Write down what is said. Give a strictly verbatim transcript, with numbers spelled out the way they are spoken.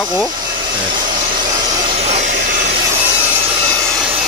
하고. 네.